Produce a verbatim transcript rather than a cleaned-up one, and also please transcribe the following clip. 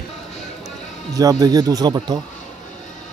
ये आप देखिए दूसरा पट्टा।